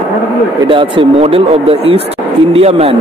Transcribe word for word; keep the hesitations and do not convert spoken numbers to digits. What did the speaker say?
এটা আছে Model of the East India Man.